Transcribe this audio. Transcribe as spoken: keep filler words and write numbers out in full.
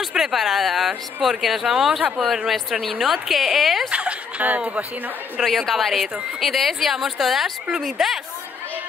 Preparadas, porque nos vamos a por nuestro ninot, que es Ah, tipo así, ¿no? Tipo Rollo cabaret. Esto. Entonces llevamos todas plumitas.